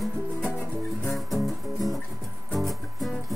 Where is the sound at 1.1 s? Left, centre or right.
Centre.